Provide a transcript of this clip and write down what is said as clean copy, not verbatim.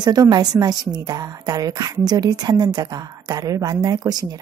말씀하십니다. 나를 간절히 찾는 자가 나를 만날 것이니라.